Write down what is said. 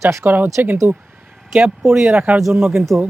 চাষ করা হচ্ছে, কিন্তু ক্যাপ পরিয়ে রাখার জন্য কিন্তু